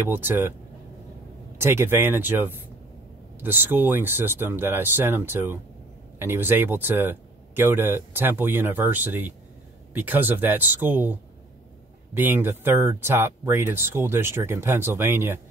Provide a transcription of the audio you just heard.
Able to take advantage of the schooling system that I sent him to, and he was able to go to Temple University because of that school being the third top rated school district in Pennsylvania.